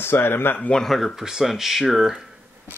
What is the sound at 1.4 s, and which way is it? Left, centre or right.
Speech, centre.